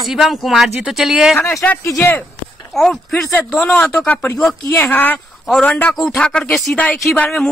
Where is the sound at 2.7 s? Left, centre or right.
Centre.